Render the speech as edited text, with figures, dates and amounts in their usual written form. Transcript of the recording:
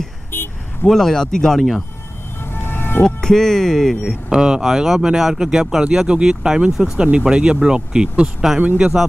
वो लग जाती गाड़ियाँ। ओके आएगा। मैंने आज का गैप कर दिया क्योंकि एक टाइमिंग फिक्स करनी पड़ेगी अब ब्लॉग की, उस टाइमिंग के हिसाब।